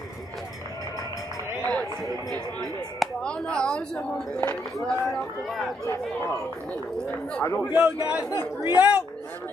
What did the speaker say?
I don't. Here we go, guys. Need 3 out.